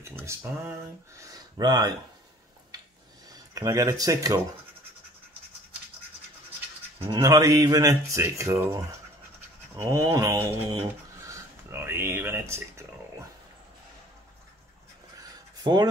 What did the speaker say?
My spine. Right. Can I get a tickle? Not even a tickle. Oh no. Not even a tickle. 4.